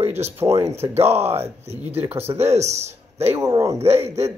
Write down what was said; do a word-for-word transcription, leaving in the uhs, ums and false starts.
You just point to God. You did it because of this. They were wrong. They did.